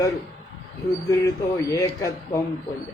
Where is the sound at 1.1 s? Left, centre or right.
Centre.